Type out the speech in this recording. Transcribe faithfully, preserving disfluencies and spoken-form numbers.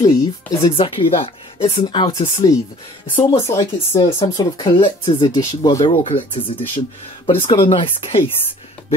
Sleeve is exactly that. It's an outer sleeve. It's almost like it's uh, some sort of collector's edition. Well, they're all collector's edition, but it's got a nice case.